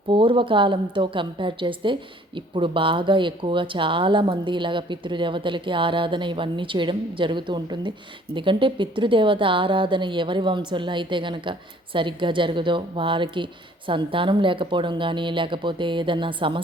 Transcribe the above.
పూర్వకాలంతో compare చేస్తే ఇప్పుడు బాగా ఎక్కువగా చాలామంది ఇలాగ పితృదేవతలకి ఆరాధన ఇవన్నీ చేయడం జరుగుతూ ఉంటుంది. ఎందుకంటే పితృదేవత ఆరాధన ఎవరి వంశంలో అయితే కనుక సరిగ్గా జరగదో వారికి సంతానం లేకపోవడం కానీ, లేకపోతే ఏదన్నా సమస్య.